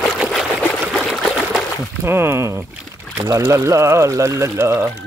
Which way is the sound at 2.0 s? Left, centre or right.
Right.